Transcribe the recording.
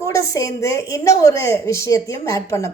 கூட சேர்ந்து இன்னும் ஒரு விஷயத்தையும் ஆட் பண்ண.